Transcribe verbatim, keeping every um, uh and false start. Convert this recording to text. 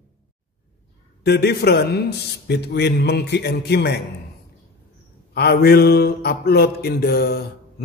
The difference between Mengki and Kimeng, I will upload in the